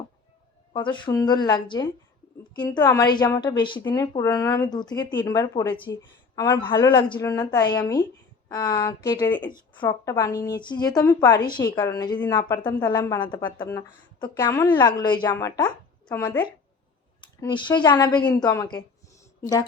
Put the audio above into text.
কত সুন্দর লাগছে। কিন্তু আমার এই জামাটা বেশি দিনের পুরোনো, আমি 2 থেকে 3 বার পরেছি। আমার ভালো লাগছিল না, তাই আমি কেটে ফ্রকটা বানিয়ে নিয়েছি। যেহেতু আমি পারি সেই কারণে, যদি না পারতাম তাহলে আমি বানাতে পারতাম না। তো কেমন লাগলো এই জামাটা তোমাদের নিশ্চয়ই জানাবে কিন্তু আমাকে। দেখো।